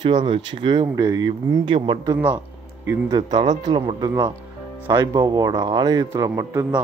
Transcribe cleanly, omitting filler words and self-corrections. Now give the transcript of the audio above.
வச்சுக்கவே முடியாது. இங்கே மட்டும்தான், இந்த தலத்தில் மட்டும்தான், சாய்பாபாவோட ஆலயத்தில் மட்டும்தான்.